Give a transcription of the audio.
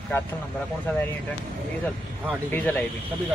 Kaithal number है, कौन सा वेरिएंट है? डीजल। हाँ, डीजल है ये भी। सभी।